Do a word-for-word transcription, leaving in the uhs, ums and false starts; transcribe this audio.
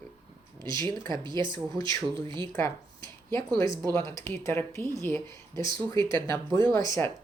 Жінка б'є свого чоловіка. Я колись була на такій терапії, де, слухайте, набилася.